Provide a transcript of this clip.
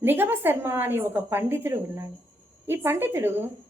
నిగమ శర్మ అనే ఒక పండితుడు ఉన్నాడు. ఈ పండితుడు